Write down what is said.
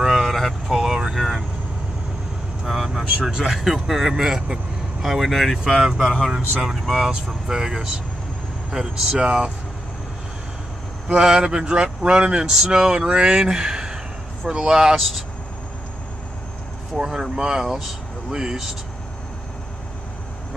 Road. I had to pull over here, and I'm not sure exactly where I'm at. Highway 95, about 170 miles from Vegas, headed south. But I've been running in snow and rain for the last 400 miles at least.